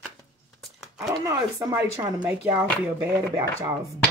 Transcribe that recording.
I don't know if somebody trying to make y'all feel bad about y'all's.